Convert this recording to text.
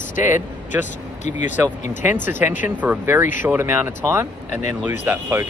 Instead, just give yourself intense attention for a very short amount of time and then lose that focus.